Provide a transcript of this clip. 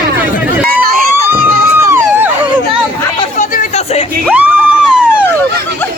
আতশবাজি হইতাছে।